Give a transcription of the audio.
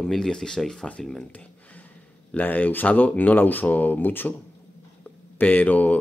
2016 fácilmente. La he usado, no la uso mucho, pero